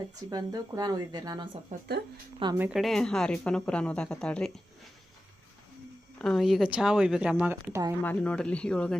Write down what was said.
ಹಚ್ಚಿ ಬಂದು ಕುರಾನ್ ಓದಿದ್ದೆ ನಾನು ಒಂದು ಸ್ವಲ್ಪ ಹೊತ್ತು. ಆಮೇಲೆ ಕಡೆ ಆರಿಫನು ಕುರಾನ್ ಓದಾಕತ್ತಾಳ್ರಿ. ಈಗ ಚಹಾ ಒಯ್ಬೇಕ್ರಿ ಅಮ್ಮಾಗ. ಟೈಮ್ ಅಲ್ಲಿ ನೋಡ್ರಿ 7 ಗಂಟೆ.